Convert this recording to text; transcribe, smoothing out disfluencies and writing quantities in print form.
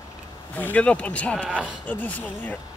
If we can get it up on top of this one here.